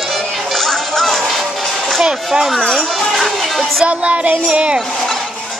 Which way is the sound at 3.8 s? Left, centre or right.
Right.